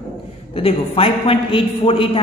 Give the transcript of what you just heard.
तो देखो 5.848।